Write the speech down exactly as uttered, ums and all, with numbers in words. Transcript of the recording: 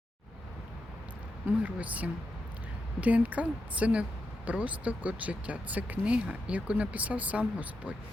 Мир усім. Д Н К – це не просто код життя, це книга, яку написав сам Господь.